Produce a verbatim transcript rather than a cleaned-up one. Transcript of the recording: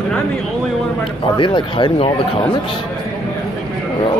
And I'm the only one in my department. Are they like hiding all the comics? Well,